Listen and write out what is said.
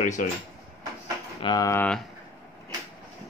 Sorry.